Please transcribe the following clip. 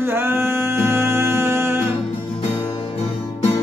है।